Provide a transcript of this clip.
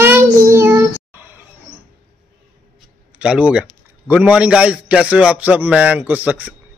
चालू हो गया। Good morning guys, कैसे हो आप सब? मैं अंकुश।